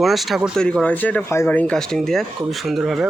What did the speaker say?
গণেশ ঠাকুর তৈরি করা হয়েছে, এটা ফাইবারিং কাস্টিং দিয়ে খুবই সুন্দরভাবে।